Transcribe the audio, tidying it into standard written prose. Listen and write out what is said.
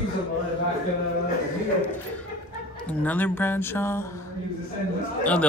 Another Bradshaw. Oh, the